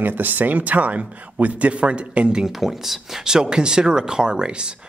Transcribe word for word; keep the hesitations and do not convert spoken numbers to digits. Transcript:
At the same time with different ending points. So consider a car race.